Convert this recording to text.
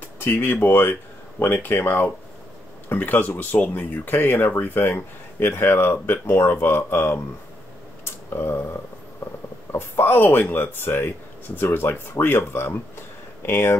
TVBoy, when it came out, and because it was sold in the UK and everything, it had a bit more of a following, let's say, since there was like three of them. And